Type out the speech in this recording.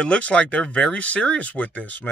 It looks like they're very serious with this, man.